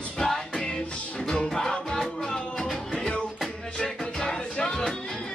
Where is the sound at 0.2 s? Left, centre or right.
Centre.